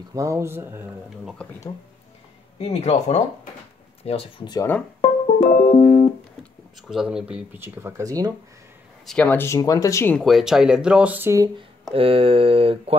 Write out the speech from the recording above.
Mouse, non l'ho capito. Il microfono, vediamo se funziona. Scusatemi per il PC che fa casino. Si chiama G55, c'ha i LED rossi.